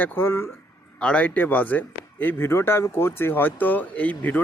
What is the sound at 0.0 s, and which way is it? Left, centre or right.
Speech, left.